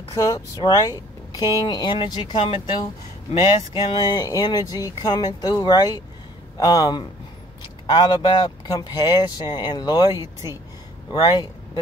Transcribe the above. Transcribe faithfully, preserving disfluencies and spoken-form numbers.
Cups, right? King energy coming through, masculine energy coming through, right? Um, all about compassion and loyalty, right? But